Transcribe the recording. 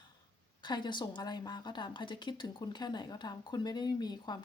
ใครจะส่งอะไรมาก็ตาม ใครจะคิดถึงคุณแค่ไหนก็ตาม คุณไม่ได้มีความ